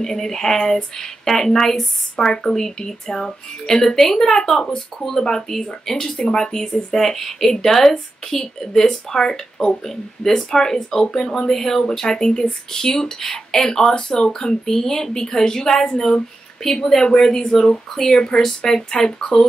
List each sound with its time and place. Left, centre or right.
0.0 s a woman's voice: centre